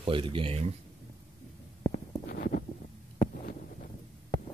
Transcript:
Play the game.